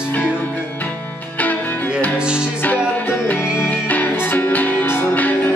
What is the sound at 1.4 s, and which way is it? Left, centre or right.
Music, left.